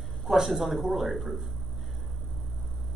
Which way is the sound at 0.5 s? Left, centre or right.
Centre.